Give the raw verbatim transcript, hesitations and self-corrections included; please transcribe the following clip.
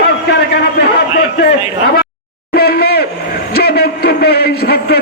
সংস্কারে কেন প্রভাব করছে? আবার যে বক্তব্য এই ছাত্র।